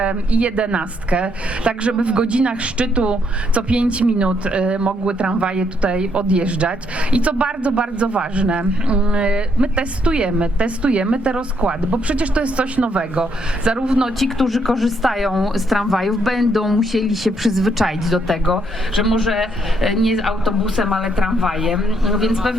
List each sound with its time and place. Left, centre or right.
0.0 s a woman's voice: right
14.2 s a woman's voice: centre
20.9 s a woman's voice: centre
21.4 s speech: centre